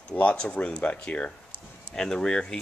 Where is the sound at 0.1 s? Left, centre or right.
Left.